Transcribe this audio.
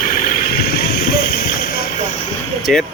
เจ็ด